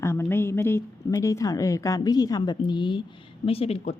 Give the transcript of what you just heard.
มันไม่ได้ทำการวิธีทำแบบนี้ไม่ใช่เป็นกฎ